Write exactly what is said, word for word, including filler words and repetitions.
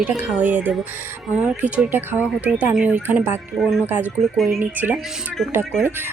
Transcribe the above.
খাওয়িয়ে দেবো। আমার খিচুড়িটা খাওয়া হতে হতে আমি ওইখানে বাকি অন্য কাজগুলো করে নিচ্ছিলাম টুকটাক করে।